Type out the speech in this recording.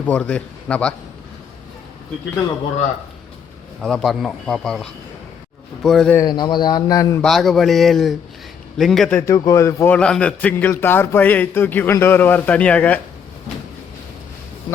போகிறது என்னப்பா? கிட்டங்க போடுறா. அதான் பண்ணோம், வா பார்க்கலாம். இப்பொழுது நமது அண்ணன் பாகுபலியில் லிங்கத்தை தூக்குவது போல் அந்த சிங்கிள் தார்பாயை தூக்கி கொண்டு வருவார் தனியாக.